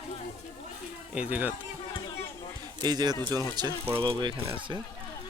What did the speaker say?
এই জায়গাত ওজন হচ্ছে, বড়বাবু এখানে আছে।